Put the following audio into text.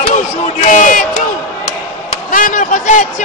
Chechu! ¡Vamos, Josecho!